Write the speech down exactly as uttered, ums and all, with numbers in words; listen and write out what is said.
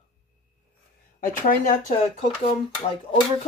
I try not to cook them, like overcook.